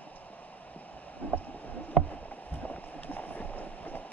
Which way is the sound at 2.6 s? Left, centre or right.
Left.